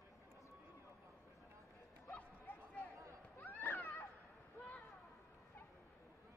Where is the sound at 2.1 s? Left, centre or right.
Left.